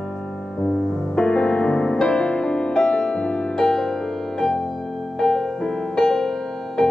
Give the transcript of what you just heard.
(no speech)